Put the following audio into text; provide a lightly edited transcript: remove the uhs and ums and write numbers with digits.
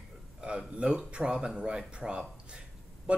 Load prop and write prop. But